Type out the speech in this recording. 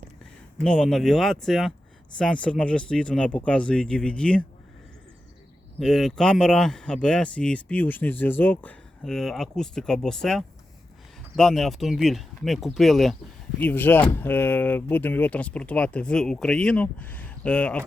Нова навігація, сенсорна вже стоїть, вона показує DVD. Камера, ABS, ESP, гучний зв'язок, акустика Bose. Даний автомобіль ми купили і вже будемо його транспортувати в Україну.